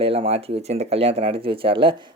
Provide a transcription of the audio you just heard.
எல்லாம் மாற்றி வச்சு இந்த கல்யாணத்தை நடத்தி வச்சார்ல.